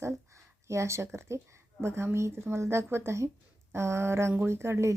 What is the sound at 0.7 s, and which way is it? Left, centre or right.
Speech, right.